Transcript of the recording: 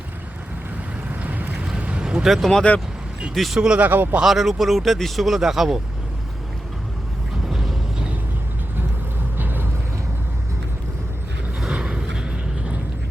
উঠে তোমাদের দৃশ্যগুলো দেখাবো, পাহাড়ের উপরে উঠে দৃশ্যগুলো দেখাবো।